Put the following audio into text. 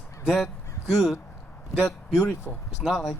That good, that beautiful. It's not like.